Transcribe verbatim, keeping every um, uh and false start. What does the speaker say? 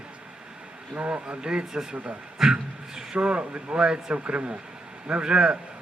Ну, дивіться сюди. Що відбувається в Криму? Ми вже.